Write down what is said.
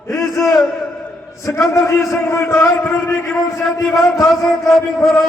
Is Sikandarjit Singh Valtoha. It will be given 71,000 clapping for.